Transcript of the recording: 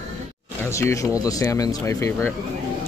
As usual, the salmon's my favorite.